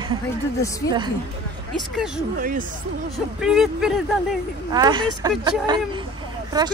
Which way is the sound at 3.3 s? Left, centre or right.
Centre.